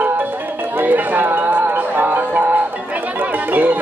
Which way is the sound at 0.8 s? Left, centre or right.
Right.